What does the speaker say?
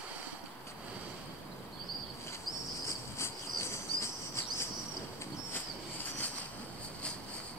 (no speech)